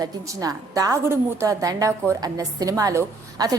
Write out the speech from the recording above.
నటించిన దాగుడు మూత దండాకోర్ అన్న సినిమాలో అతడు.